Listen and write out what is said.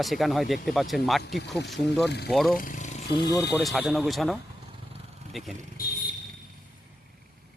শেখানো হয়। দেখতে পাচ্ছেন মাঠটি খুব সুন্দর, বড়, সুন্দর করে সাজানো গোছানো। দেখে নিন।